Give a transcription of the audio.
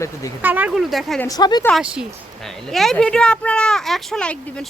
কালারগুলো দেখাই দেন, সবই তো 80। হ্যাঁ, এই ভিডিও আপনারা 100 লাইক দিবেন।